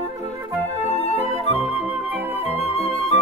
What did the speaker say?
(no speech)